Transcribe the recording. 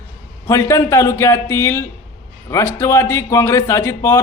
फलटण तालुक्यातील राष्ट्रवादी काँग्रेस अजित पवार.